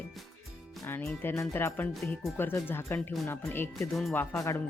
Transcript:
आणि त्यानंतर आपण हे कुकरचं झाकण ठेवून आपण 1 ते 2 वाफा काढून.